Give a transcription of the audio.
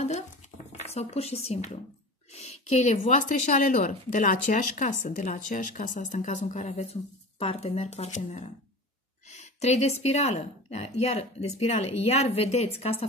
Sau pur și simplu. Cheile voastre și ale lor, de la aceeași casă, de la aceeași casă, asta în cazul în care aveți un partener, parteneră. 3 de spirală, iar de spirale, iar vedeți că asta